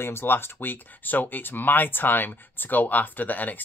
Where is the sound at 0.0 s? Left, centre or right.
Left.